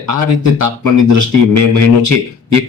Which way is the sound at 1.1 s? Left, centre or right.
Right.